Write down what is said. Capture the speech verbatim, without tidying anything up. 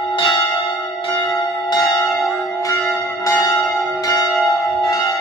(no speech)